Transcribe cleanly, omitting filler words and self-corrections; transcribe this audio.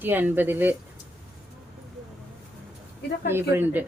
50-ല് ഈ പ്രിന്റ്.